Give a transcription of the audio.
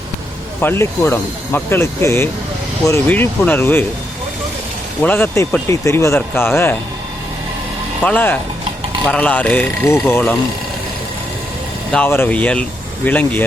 பள்ளிக்கூடம் மக்களுக்கு ஒரு விழிப்புணர்வு, உலகத்தை பற்றி தெரிவதற்காக பல வரலாறு, பூகோளம், தாவரவியல், விலங்கியல்.